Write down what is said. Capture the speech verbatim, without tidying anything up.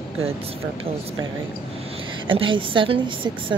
Goods for Pillsbury and pay seventy-six cents.